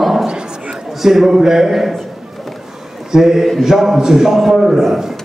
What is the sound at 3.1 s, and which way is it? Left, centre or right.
A man's voice, centre.